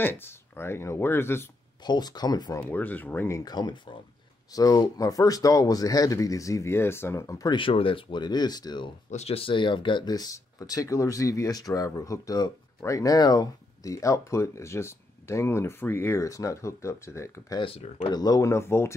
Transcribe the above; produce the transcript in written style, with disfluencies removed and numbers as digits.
Sense, right? You know, where is this pulse coming from? Where is this ringing coming from? So my first thought was it had to be the ZVS, and I'm pretty sure that's what it is still. Let's just say I've got this particular ZVS driver hooked up. Right now, the output is just dangling the free air. It's not hooked up to that capacitor. We're at a low enough voltage.